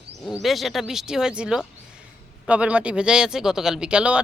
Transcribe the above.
বেশ একটা বৃষ্টি হয়েছিল, টবের মাটি ভেজাই আছে। গতকাল বিকালেও।